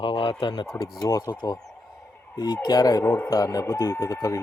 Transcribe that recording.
હવા હતા ને થોડીક જોશ હતો, એ ક્યારેય રોડતા ને બધું કરી.